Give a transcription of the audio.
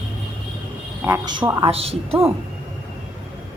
180 তো?